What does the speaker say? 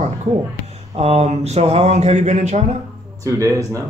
Cool. So how long have you been in China? 2 days now.